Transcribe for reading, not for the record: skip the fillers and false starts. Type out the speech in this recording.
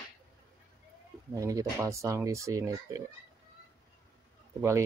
Nah, ini kita pasang di sini tuh. Kembali.